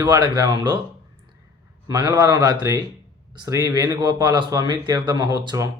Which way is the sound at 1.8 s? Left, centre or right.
Centre.